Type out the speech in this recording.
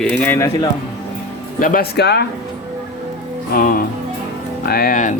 Ingay na sila. Labas ka? Oh. Ayan.